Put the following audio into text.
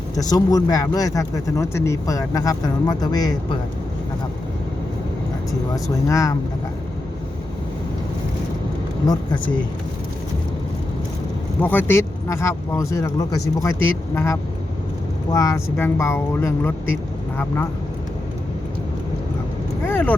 จะสมบูรณ์แบบเลยถ้าเกิดถนนเส้นนี้เปิดนะครับ ถนนมอเตอร์เวย์เปิดนะครับ ก็ถือว่าสวยงามแล้วก็ รถก็สิ บ่ค่อยติดนะครับบ่ซื้อหลักรถก็สิบ่ค่อยติดนะครับ ว่าสิแบ่งเบาเรื่องรถติดนะครับเนาะ ครับเอ๊ะรถ